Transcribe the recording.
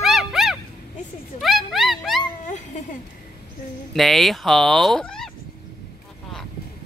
你食早餐未啊？你好。